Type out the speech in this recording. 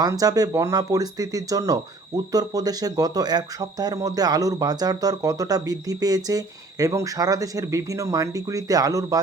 পাঞ্জাবে বন্যা পরিস্থিতির জন্য উত্তরপ্রদেশে গত এক সপ্তাহের মধ্যে আলুর বাজার দর কতটা বৃদ্ধি পেয়েছে এবং সারা দেশের বিভিন্ন মান্ডিগুলিতে আলুর।